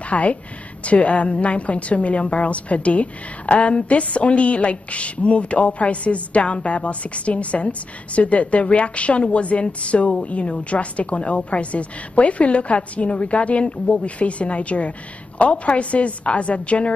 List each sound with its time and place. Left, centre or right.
0.0 s a woman's voice: left